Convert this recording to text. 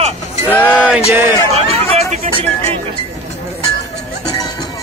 Sangue!